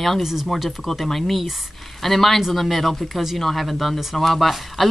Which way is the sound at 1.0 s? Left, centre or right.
Centre.